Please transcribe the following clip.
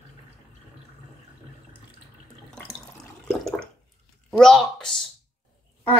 Rocks.